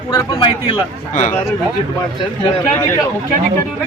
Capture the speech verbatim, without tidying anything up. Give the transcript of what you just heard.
ಕೂಡ ಮಾಹಿತಿ ಇಲ್ಲ. ಮುಖ್ಯಾಧಿಕ ಮುಖ್ಯಾಧಿಕಾರಿ.